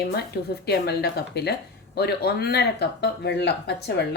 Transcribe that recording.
250 ml കപ്പിൽ ഒരു 1.5 cup വെള്ളം, പച്ചവെള്ളം.